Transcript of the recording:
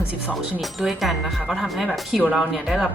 12 ชนิดด้วยกันนะคะ ก็ทำให้แบบผิวเราเนี่ยได้รับ